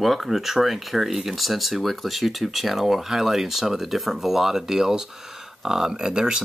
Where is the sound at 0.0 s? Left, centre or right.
Centre.